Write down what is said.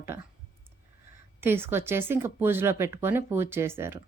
తీసుకొచ్చేసి ఇంకా పూజలో పెట్టుకొని పూజ చేశారు.